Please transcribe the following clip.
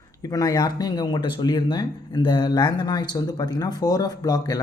இப்போ நான் யாருக்குமே இங்கே உங்கள்கிட்ட சொல்லியிருந்தேன், இந்த லாந்தனாய்ட்ஸ் வந்து பார்த்திங்கன்னா 4F black.